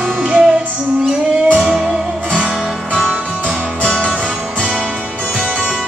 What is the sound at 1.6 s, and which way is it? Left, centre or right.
Music, centre.